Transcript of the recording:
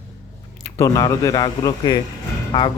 তো নারদের আগ্রহে।